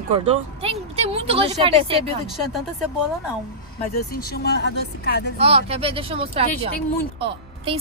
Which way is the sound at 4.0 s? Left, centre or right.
Left.